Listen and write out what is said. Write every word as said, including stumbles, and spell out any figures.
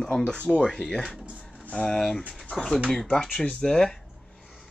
On the floor here, um, a couple of new batteries there.